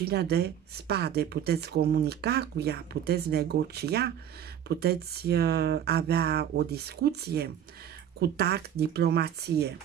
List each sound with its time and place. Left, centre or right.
0.0 s speech: right